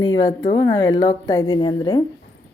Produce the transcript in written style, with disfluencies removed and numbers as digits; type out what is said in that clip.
ಇವತ್ತು ನಾವು ಎಲ್ಲ ಹೋಗ್ತಾ ಇದ್ದೀನಿ ಅಂದರೆ.